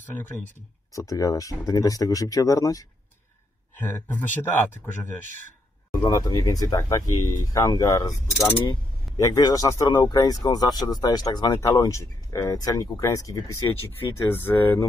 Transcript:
Stronie ukraińskiej. Co ty gadasz? To nie da się tego szybciej ogarnąć? Pewno się da, tylko że wiesz. Wygląda to mniej więcej tak. Taki hangar z budami. Jak wjeżdżasz na stronę ukraińską, zawsze dostajesz tak zwany talończyk. Celnik ukraiński wypisuje ci kwit z